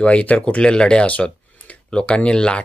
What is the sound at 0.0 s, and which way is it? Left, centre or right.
Speech, left.